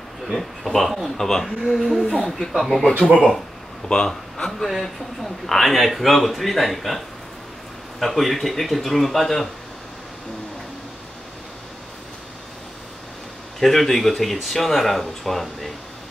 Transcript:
예? 봐봐, 봐봐. 총총은 빚 갚고. 봐봐, 저 봐봐. 봐봐. 안 돼, 총총은 빚. 아니야, 그거하고 틀리다니까. 자꾸 이렇게 이렇게 누르면 빠져. 걔들도 이거 되게 시원하라고 좋아하는데.